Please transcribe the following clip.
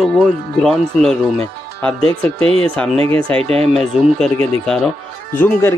वो ground floor room है। आप देख सकते हैं ये सामने के साइड है, मैं जूम करके दिखा रहा हूँ। जूम करके।